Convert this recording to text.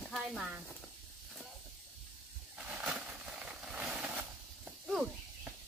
Khai mà.